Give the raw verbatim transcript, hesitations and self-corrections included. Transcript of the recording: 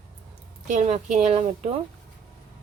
তেল মাখিয়ে নিলাম একটু।